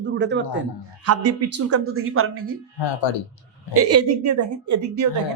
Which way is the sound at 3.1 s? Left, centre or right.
Left.